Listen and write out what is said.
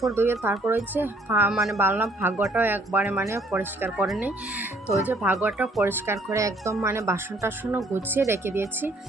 ধুয়ে তারপর হচ্ছে মানে ভাবলাম ভাগোয়াটাও একবারে মানে পরিষ্কার করে নিই। তো ওই যে ভাগোয়াটা পরিষ্কার করে একদম মানে বাসন টাসনও গুছিয়ে রেখে দিয়েছি।